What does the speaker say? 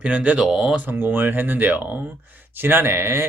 높이는데도 성공을 했는데요. 지난해